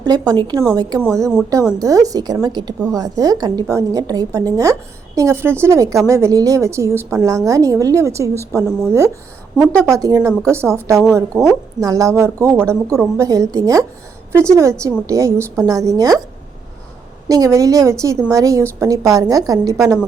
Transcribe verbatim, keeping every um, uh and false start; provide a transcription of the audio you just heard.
Apply பண்ணிவிட்டு நம்ம வைக்கும் போது முட்டை வந்து சீக்கிரமாக கெட்டு போகாது. கண்டிப்பாக நீங்கள் ட்ரை பண்ணுங்கள். நீங்கள் ஃப்ரிட்ஜில் வைக்காமல் வெளியிலே வச்சு யூஸ் பண்ணலாங்க. நீங்கள் வெளியே வச்சு யூஸ் பண்ணும்போது முட்டை பார்த்திங்கன்னா நமக்கு சாஃப்டாகவும் இருக்கும், நல்லாவும் இருக்கும், உடம்புக்கு ரொம்ப ஹெல்த்திங்க. ஃப்ரிட்ஜில் வச்சு முட்டையை யூஸ் பண்ணாதீங்க. நீங்கள் வெளியிலே வச்சு இது மாதிரி யூஸ் பண்ணி பாருங்கள். கண்டிப்பாக நமக்கு.